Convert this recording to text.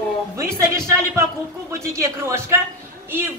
Вы совершали покупку в бутике «Крошка» и